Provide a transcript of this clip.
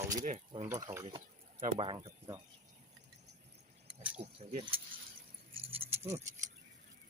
อยู่เด้มันบ่เขาเด้เจ้าบางครับพี่น้อง กลุ่มใส่เลี่ยน